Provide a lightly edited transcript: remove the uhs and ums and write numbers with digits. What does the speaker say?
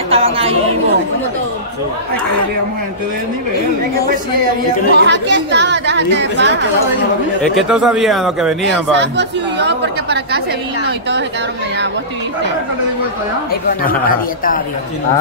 Estaban ahí, vos. Ay, que habíamos gente de nivel. Vos aquí estabas, déjate de paja. Es que todos sabían lo que venían, va. El sapo se huyó porque para acá se vino y todos se quedaron allá. Vos te viste. Ey, pero no, nadie estaba bien.